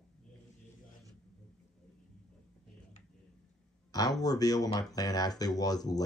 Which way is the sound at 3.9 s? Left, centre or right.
Centre.